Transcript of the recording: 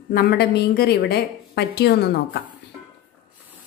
നമ്മുടെ മീൻകറി ഇവിടെ പറ്റിയോന്ന് നോക്കാം.